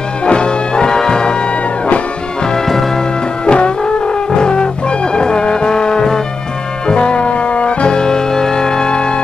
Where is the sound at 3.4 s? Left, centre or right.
Left.